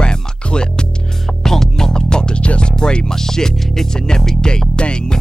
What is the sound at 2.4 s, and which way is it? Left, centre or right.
Music, left.